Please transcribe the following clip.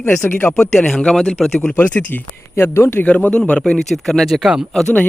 नैसर्गिक आपत्ती आणि हंगामातील प्रतिकूल परिस्थिती या दोन ट्रिगरमधून भरपाई निश्चित करण्याचे काम अजूनही.